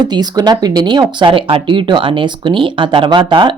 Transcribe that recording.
తీసుకున్న పిండిని ఒకసారి అటు ఇటు అనేసుకుని ఆ తర్వాత